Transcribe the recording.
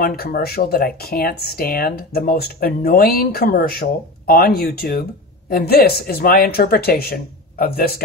One commercial that I can't stand, the most annoying commercial on YouTube, and this is my interpretation of this